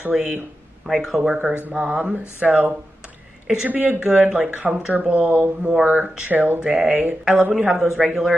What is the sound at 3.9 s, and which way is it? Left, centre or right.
Speech, centre.